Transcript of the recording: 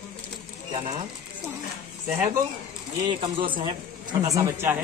क्या नाम? सहब। ये कमजोर सहब, छोटा सा बच्चा है।